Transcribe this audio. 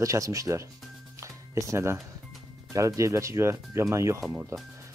Kəsmişdilər. Heç nədən. Gəlib deyiblər ki, güya mən yoxam orada.